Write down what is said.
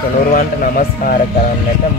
සොහොයුරන්ට නමස්කාර කරන්නට.